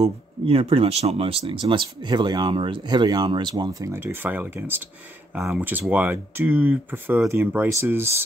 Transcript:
You know, pretty much not most things, unless heavy armor is one thing they do fail against, which is why I do prefer the Embracers.